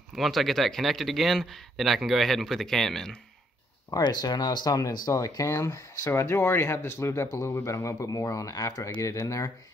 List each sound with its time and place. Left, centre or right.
0.1 s speech: centre
4.0 s speech: left